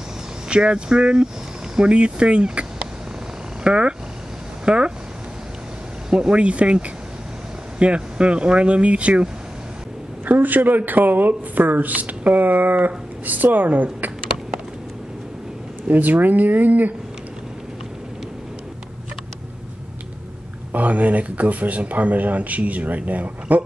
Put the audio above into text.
Jasmine, what do you think? Huh? Huh? What do you think? Yeah, well, I love you too. Who should I call up first? Sonic. It's ringing. Oh man, I could go for some Parmesan cheese right now. Oh.